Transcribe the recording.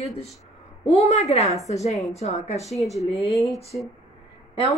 Uma graça, gente, ó, caixinha de leite. É um